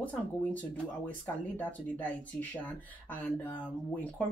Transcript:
What I'm going to do, I will escalate that to the dietitian and will encourage.